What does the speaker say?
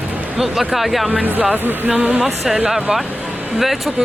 Mutlaka gelmeniz lazım. İnanılmaz şeyler var. Ve çok